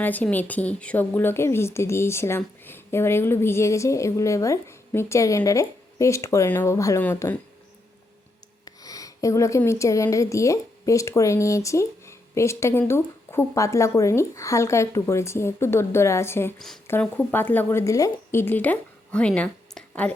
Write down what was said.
আছে মেথি, সবগুলোকে ভিজতে দিয়েছিলাম। এবার এগুলো ভিজে গেছে, এগুলো এবার মিক্সচার গ্রাইন্ডারে পেস্ট করে নেবো ভালো মতন। এগুলোকে মিক্সচার গ্রাইন্ডারে দিয়ে পেস্ট করে নিয়েছি। পেস্টটা কিন্তু খুব পাতলা করে নিই, হালকা একটু করেছি, একটু দরদরা আছে, কারণ খুব পাতলা করে দিলে ইডলিটা হয় না। আর।